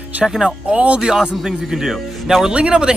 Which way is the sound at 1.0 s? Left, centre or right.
Right.